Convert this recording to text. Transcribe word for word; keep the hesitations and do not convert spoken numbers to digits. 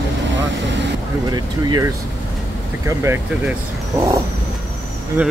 Awesome. I waited two years to come back to this. Oh! And there's